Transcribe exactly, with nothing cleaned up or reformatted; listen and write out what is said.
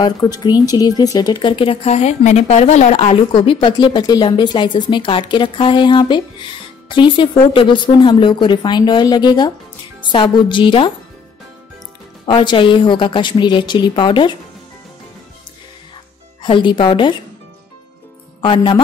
और कुछ green chillies भी स्लिटेड करके रखा है। मैंने परवल और आलू को भी पतले पतले लंबे स्लाइसेस में काट के रखा है। यहाँ पे थ्री से फोर टेबलस्पून हम लोगों को रिफाइंड ऑयल लगेगा, साबुत जीरा और चाहिए होगा कश्मीरी red chilli powder, हल्दी पाउडर और नमक।